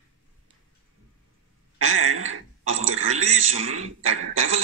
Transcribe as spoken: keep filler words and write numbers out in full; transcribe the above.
And of the religion that develops.